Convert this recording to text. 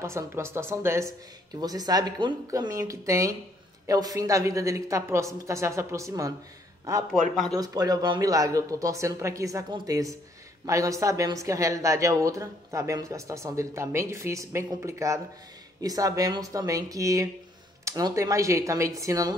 Passando por uma situação dessa, que você sabe que o único caminho que tem é o fim da vida dele que está próximo, que está se aproximando. Ah, Poli, mas Deus pode obrar um milagre. Eu tô torcendo para que isso aconteça. Mas nós sabemos que a realidade é outra, sabemos que a situação dele está bem difícil, bem complicada, e sabemos também que não tem mais jeito, a medicina não